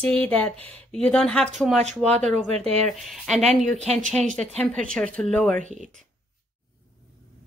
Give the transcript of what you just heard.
See that you don't have too much water over there, and then you can change the temperature to lower heat.